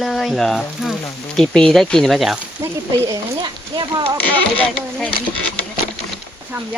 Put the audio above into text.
เลย เหรอ กี่ปีได้กินป้าแจ๋ว ไม่กี่ปีเองนะเนี่ยพอเอาเข้าไปได้เลยเนี่ย ทำ